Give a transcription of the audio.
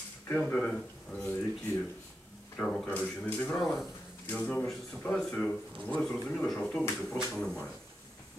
Тендери, які, прямо кажучи, не зіграли. І, ознайомившись з ситуацією, ми зрозуміли, що автобусів просто немає.